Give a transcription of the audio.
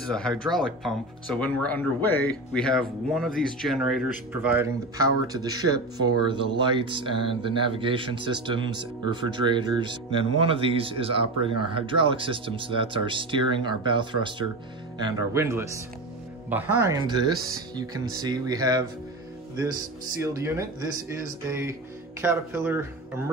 This is a hydraulic pump, so when we're underway, we have one of these generators providing the power to the ship for the lights and the navigation systems, refrigerators. And then one of these is operating our hydraulic system, so that's our steering, our bow thruster, and our windlass. Behind this, you can see we have this sealed unit. This is a Caterpillar.